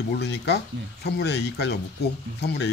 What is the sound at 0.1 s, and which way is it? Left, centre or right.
Speech, left.